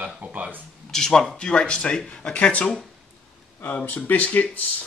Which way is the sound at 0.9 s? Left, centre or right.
Centre.